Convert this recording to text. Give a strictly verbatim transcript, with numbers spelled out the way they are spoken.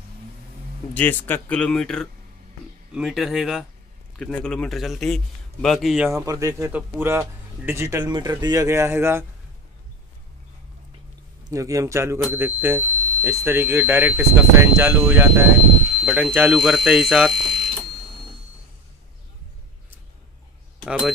जिसका kilometre metre हैगा, कितने किलोमीटर चलती। बाकी यहाँ पर देखें तो पूरा डिजिटल मीटर दिया गया हैगा, जो कि हम चालू करके देखते हैं। इस तरीके डायरेक्ट इसका फैन चालू हो जाता है, बटन चालू करते ही साथ। अब।